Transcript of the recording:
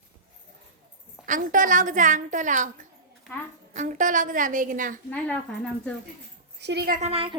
अंगठो लावक जा, अंगठो लावक. हा. अंगठो लावक जा बेगना. नाही लाव खान आमचं. श्री काका नाही.